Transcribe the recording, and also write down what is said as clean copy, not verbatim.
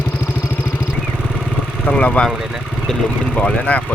ต้องระวังเลยนะ เป็นหลุมเป็นบ่อแล้วหน้าฝน